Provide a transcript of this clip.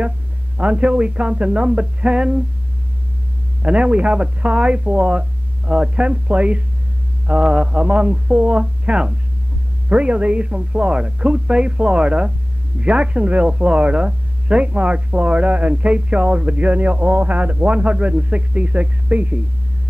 Until we come to number 10, and then we have a tie for 10th place among four counts. Three of these from Florida: Coot Bay, Florida, Jacksonville, Florida, St. Mark's, Florida, and Cape Charles, Virginia, all had 166 species.